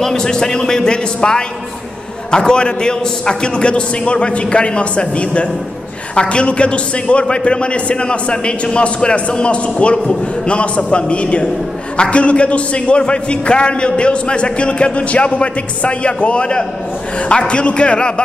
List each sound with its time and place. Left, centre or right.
0.0 s a man's voice: centre